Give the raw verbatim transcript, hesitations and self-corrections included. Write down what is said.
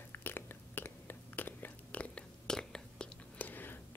Lucky, lucky, lucky, lucky, lucky.